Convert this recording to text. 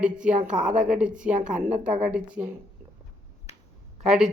கடிச்சியான், காதை கடிச்சியான், கன்னத்தை கடிச்சியான்.